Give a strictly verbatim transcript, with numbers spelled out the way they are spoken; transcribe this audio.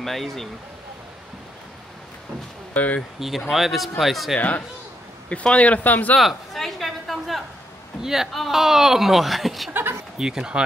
Amazing. So you can hire this place out. We finally got a thumbs up. Sage gave a thumbs up. Yeah. Oh, oh my. You can hire.